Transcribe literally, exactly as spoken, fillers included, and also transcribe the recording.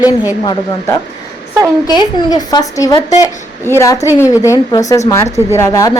ಹೇಗೆ ಮಾಡೋದು ಅಂತ. So in case ನಿಮಗೆ ಫಸ್ಟ್ ಇವತ್ತೇ ಈ ರಾತ್ರಿ ನೀವು ಇದೇನು ಪ್ರೊಸೆಸ್ ಮಾಡ್ತಿದ್ದೀರಾ, ಅದಾದ.